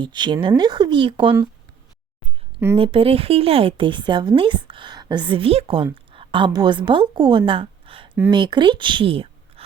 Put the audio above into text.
Відчинених вікон. Не перехиляйтеся вниз з вікон або з балкона. Не кричи.